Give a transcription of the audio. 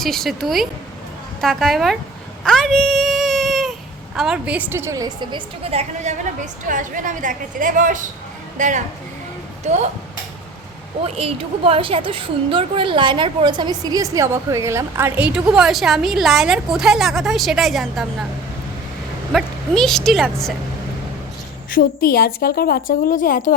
রে তুই তাকা এবার। আরে আমার বেস্টু চলে এসেছে। বেস্টুকে দেখানো যাবে না, বেস্টু আসবে না, আমি দেখাচ্ছি। দেখ বস, দাঁড়া। তো ও এইটুকু বয়সে এত সুন্দর করে লাইনার পরেছে, আমি সিরিয়াসলি অবাক হয়ে গেলাম। আর এইটুকু বয়সে আমি লাইনার কোথায় লাগাতে হয় সেটাই জানতাম না, বাট মিষ্টি লাগছে সত্যি। আজকালকার বাচ্চাগুলো যে এত।